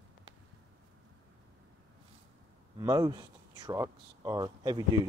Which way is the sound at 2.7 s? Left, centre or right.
Centre.